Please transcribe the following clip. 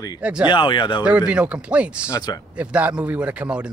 Exactly. Yeah, oh yeah, that there would be no complaints. That's right. If that movie would have come out in